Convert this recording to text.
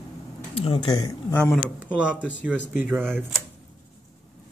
Okay, I'm going to pull out this USB drive.